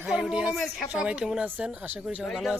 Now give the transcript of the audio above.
High audience, সবাই কেমন আছেন? আশা করি সবাই ভালো।